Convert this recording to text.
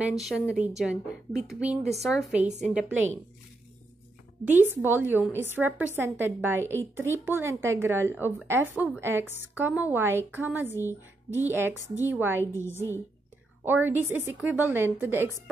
Dimension region between the surface and the plane. This volume is represented by a triple integral of f of x, y, z dx dy dz, or this is equivalent to the